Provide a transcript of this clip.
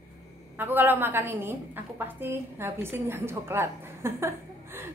Aku kalau makan ini, aku pasti ngabisin yang coklat.